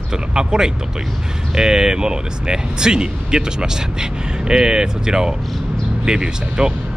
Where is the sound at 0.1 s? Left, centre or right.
Centre.